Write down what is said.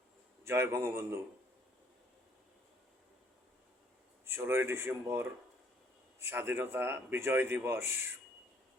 জয় Bangabandhu. 16ই December স্বাধীনতা বিজয় দিবস।